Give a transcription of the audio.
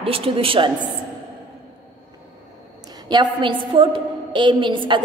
Distributions. F means food, A means.